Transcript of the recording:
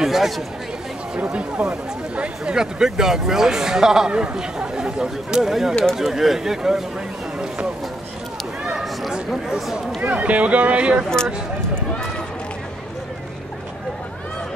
Gotcha. It'll be fun. We got the big dog, fellas. Good. How you guys doing? Good. Okay, we'll go right here first.